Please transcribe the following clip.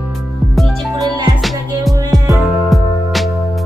नीचे पूरे लेस लगे हुए हैं।